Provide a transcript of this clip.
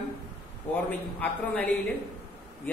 ഓർമ്മിക്കും. അത്ര നിലയിൽ.